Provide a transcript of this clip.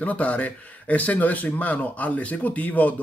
Notare, essendo adesso in mano all'esecutivo,